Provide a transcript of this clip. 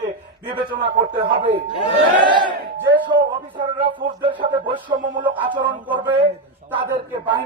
বিবেচনা করতে হবে। যেসব অফিসাররা ফোর্সদের সাথে বৈষম্যমূলক আচরণ করবে তাদেরকে বাহিনী।